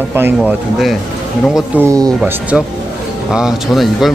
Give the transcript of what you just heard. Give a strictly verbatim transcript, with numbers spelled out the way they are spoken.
빵인 것 같은데 이런 것도 맛있죠? 아, 저는 이걸.